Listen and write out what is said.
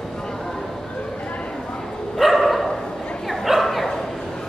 Here, here.